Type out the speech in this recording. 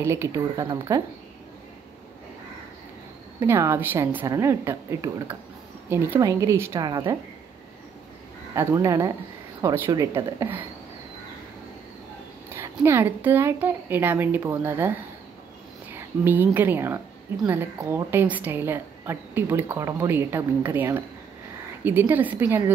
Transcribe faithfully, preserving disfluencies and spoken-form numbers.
അതിലേക്ക് ഇട്ട് കൊടുക്കാം നമുക്ക്. പിന്നെ ആവശ്യാനുസരണം ഇട്ട് ഇട്ട് കൊടുക്കാം. എനിക്ക് ഭയങ്കര ഇഷ്ടമാണത്, അതുകൊണ്ടാണ് കുറച്ചുകൂടി ഇട്ടത്. പിന്നെ അടുത്തതായിട്ട് ഇടാൻ വേണ്ടി പോകുന്നത് മീൻകറിയാണ്. ഇത് നല്ല കോട്ടയം സ്റ്റൈല് അടിപൊളി കുടംപുളി ഇട്ട മീൻകറിയാണ്. ഇതിന്റെ റെസിപ്പി ഞാനൊരു